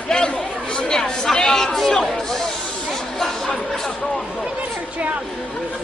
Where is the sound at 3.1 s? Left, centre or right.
Centre.